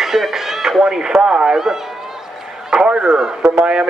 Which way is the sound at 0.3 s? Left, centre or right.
Centre.